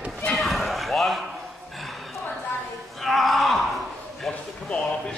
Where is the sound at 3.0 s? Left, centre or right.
Centre.